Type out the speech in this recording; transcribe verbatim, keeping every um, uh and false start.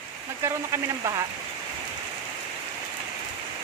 Nagkaroon na kami ng baha.